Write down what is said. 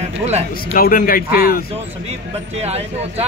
Full है। Scout and guide के जो सभी बच्चे आए थे वो।